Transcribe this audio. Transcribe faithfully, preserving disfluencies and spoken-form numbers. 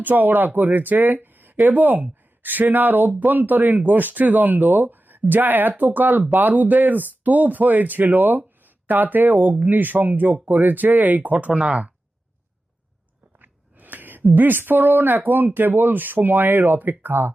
চওড়া করেছে এবং সেনার অভ্যন্তরীণ গোষ্ঠীদ্বন্দ্ব, যা এতকাল বারুদের স্তূপ হয়েছিল, তাতে অগ্নিসংযোগ করেছে এই ঘটনা। বিস্ফোরণ এখন কেবল সময়ের অপেক্ষা।